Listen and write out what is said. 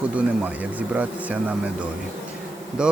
Ходу немає, як зібратися на медові.